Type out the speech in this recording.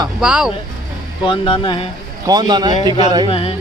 Wow. कौन दाना है? कौन दाना है, ठीक है, राइट।